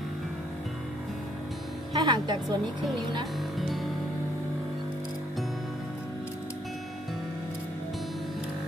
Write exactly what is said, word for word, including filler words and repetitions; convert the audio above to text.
ให้ห่างจากส่วนนี้ครึ่งนิ้วนะ